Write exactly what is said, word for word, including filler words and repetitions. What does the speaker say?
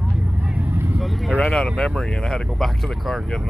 I ran out of memory and I had to go back to the car and get another.